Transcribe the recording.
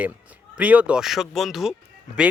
প্রিয় দর্শক বন্ধু।